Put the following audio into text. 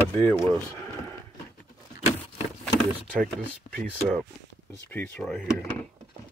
I did was just take this piece up, this piece right here.